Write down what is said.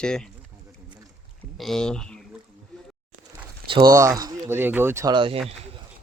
છે. છો આ બધી ગૌશાળા છે.